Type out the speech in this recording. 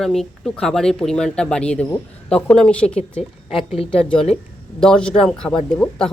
আমি একটু খাবারের পরিমাণটা বাড়িয়ে দেবো, তখন আমি সেক্ষেত্রে 1 লিটার জলে 10 গ্রাম খাবার দেবো।